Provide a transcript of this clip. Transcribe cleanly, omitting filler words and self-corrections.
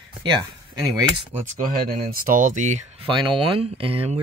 Yeah, anyways, let's go ahead and install the final one, and we're